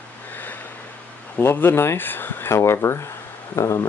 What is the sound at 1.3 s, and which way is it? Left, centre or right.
Speech, left.